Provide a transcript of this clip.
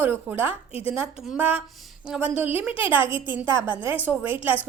ಅವರು ಕೂಡ ಇದನ್ನು ತುಂಬ ಒಂದು ಲಿಮಿಟೆಡ್ ಆಗಿ ತಿಂತಾ ಬಂದರೆ so weight loss.